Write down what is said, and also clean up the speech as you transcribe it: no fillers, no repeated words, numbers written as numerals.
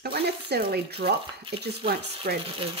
It won't necessarily drop, it just won't spread as